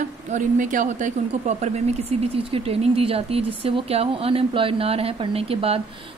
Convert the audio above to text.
और इनमें क्या होता है कि उनको प्रॉपर वे में किसी भी चीज़ की ट्रेनिंग दी जाती है जिससे वो क्या हो, अनएम्प्लॉयड ना रहें पढ़ने के बाद।